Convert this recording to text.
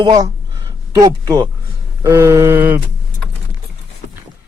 Тобто.